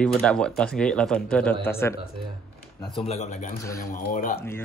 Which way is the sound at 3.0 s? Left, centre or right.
Left.